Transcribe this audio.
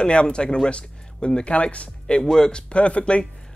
Certainly haven't taken a risk with mechanics. It works perfectly.